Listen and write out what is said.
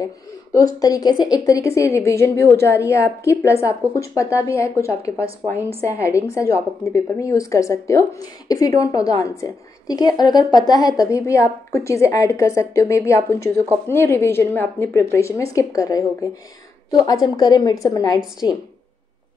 तो उस तरीके से एक तरीके से रिवीजन भी हो जा रही है आपकी, प्लस आपको कुछ पता भी है, कुछ आपके पास पॉइंट्स हैं, हेडिंग्स हैं जो आप अपने पेपर में यूज़ कर सकते हो if you don't know the answer, ठीक है। और अगर पता है तभी भी आप कुछ चीज़ें ऐड कर सकते हो, मे बी आप उन चीज़ों को अपने रिवीजन में, अपनी प्रिपरेशन में स्किप कर रहे होगे। तो आज हम करें midsummer night's dream.